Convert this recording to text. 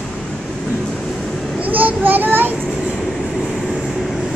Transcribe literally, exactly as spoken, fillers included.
Is it red or white?